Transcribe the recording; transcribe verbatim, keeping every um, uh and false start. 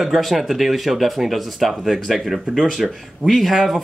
Aggression at The Daily Show definitely doesn't stop with the executive producer. We have a